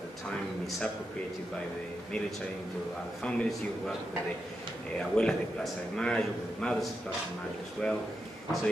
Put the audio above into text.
The time misappropriated by the military into other families. You work with the Abuelas de Plaza de Mayo, with the Mothers of Plaza de Mayo as well. So